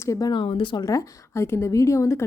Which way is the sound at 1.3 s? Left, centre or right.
Left.